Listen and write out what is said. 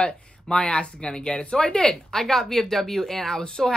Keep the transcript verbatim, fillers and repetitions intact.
My ass is gonna get it. So I did. I got V F W, and I was so happy.